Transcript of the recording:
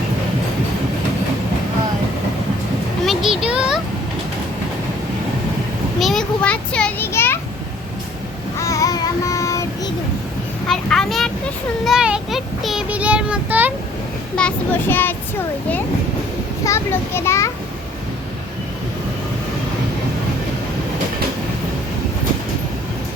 আমার দিদু মিমি ঘুমাচ্ছে ওইদিকে, আর আমার দিদু আর আমি একটা সুন্দর একটা টেবিলের মতন বাস বসে আছে ওই যে সব লোকেরা।